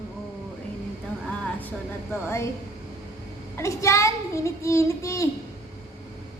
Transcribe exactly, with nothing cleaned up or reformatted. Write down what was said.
Oh, init ang aso na to. Ay. Alis dyan! Init-init eh.